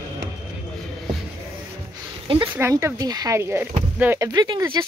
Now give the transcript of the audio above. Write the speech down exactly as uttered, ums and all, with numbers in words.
In the front of the Harrier, the everything is just